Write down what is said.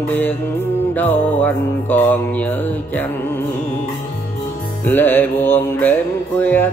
Biết đâu anh còn nhớ chăng, lệ buồn đêm khuya.